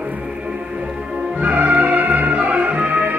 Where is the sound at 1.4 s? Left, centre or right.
Right.